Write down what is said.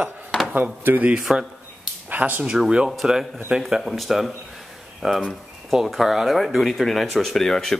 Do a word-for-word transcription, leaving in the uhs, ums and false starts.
I'll do the front passenger wheel today. I think that one's done. Um, pull the car out. I might do an E thirty-nine source video actually.